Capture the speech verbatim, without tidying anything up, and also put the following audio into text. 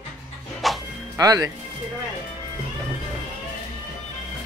¿A dónde?